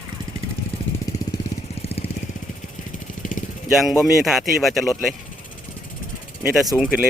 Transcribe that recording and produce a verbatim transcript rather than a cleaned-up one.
ยังบ่มีท่าทีว่าจะลดเลย มีแต่สูงขึ้น.